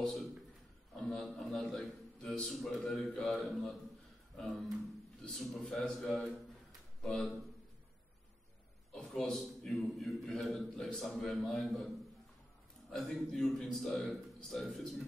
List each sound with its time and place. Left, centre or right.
0.9 s a man's voice: centre
8.9 s a man's voice: centre
12.9 s a man's voice: centre